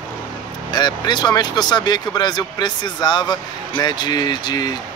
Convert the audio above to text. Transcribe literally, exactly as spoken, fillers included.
É, principalmente porque eu sabia que o Brasil precisava, né, de, de,